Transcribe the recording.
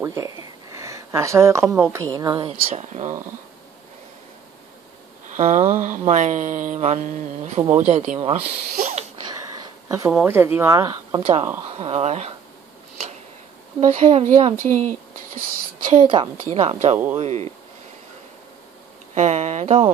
嘅，啊，所以講冇片咯，正常咯。啊，咪問父母借電話，父母借電話啦，咁就係咪？咁啊，車站指南就會，當。